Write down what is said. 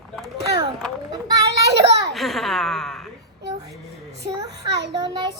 อ้าวมันตายเลยด้วย หนู ซื้อไข่โดนใน